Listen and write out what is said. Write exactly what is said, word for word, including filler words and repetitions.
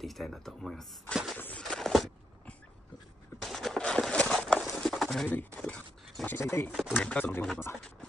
ていきたいなと思います。